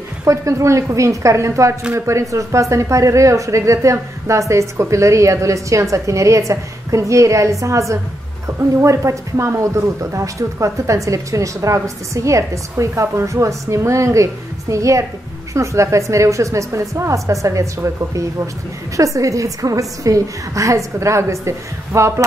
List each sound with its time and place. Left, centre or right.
0.2 s speech: right